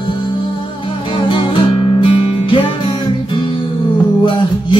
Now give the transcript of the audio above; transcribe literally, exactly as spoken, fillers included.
Can I review?